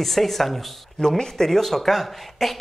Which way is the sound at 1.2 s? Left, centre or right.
Centre.